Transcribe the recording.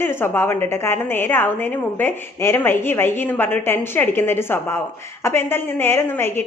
ഒരു സ്വഭാവം ഉണ്ട് കേട്ടോ. കാരണം നേരെ ആവുന്നതിന് മുമ്പേ നേരം വൈകി വൈകി എന്നും പറഞ്ഞൊരു ടെൻഷൻ അടിക്കുന്ന ഒരു സ്വഭാവം. അപ്പോൾ എന്തായാലും ഞാൻ നേരെ ഒന്നും വൈകി.